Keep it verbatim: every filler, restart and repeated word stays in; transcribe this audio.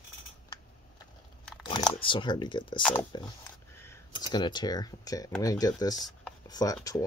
Why is it so hard to get this open? It's gonna tear. Okay, I'm gonna get this flat tool.